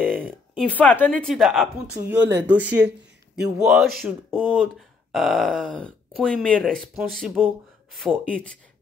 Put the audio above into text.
In fact, anything that happened to Yul Edochie, the world should hold Queen May responsible for it.